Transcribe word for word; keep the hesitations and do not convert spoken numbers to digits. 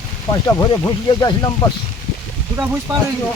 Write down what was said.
পাঁচটা ভোরে ভুঁস নিয়ে যাচ্ছিলাম বাস। দুটা ভুঁইস পার হয়ে গেল।